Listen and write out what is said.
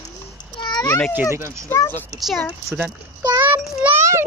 Yemek yedik. Şuradan uzak dur. Suden. Ya.